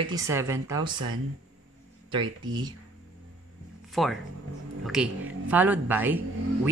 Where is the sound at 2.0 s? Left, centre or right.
Centre.